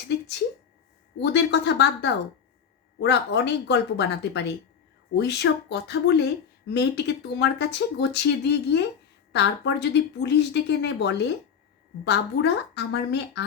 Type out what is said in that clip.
দেখছি। ওদের কথা বাদ দাও, ওরা অনেক গল্প বানাতে পারে। ওই সব কথা বলে মেয়েটিকে তোমার কাছে গছিয়ে দিয়ে গিয়ে তারপর যদি পুলিশ ডেকে এনে বলে, বাবুরা আমার মেয়ে।